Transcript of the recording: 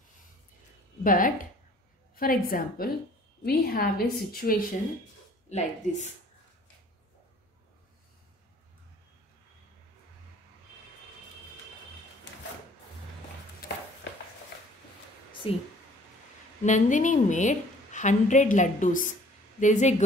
But for example, we have a situation like this. See, Nandini made 100 laddus. There is a